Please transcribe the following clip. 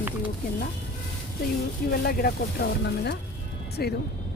ಇವಕ್ಕೆಲ್ಲ. ಸೊ ಇವೆಲ್ಲ ಗಿಡ ಕೊಟ್ಟರು ಅವ್ರು ನನಗೆ. ಸೊ ಇದು.